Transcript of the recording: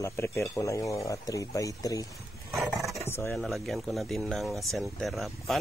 Na-prepare ko na yung 3x3. So ayan, nalagyan ko na din ng center pan.